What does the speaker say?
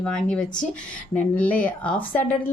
வாங்கி வச்சு நல்ல ஆஃப் சாட்டர்டே.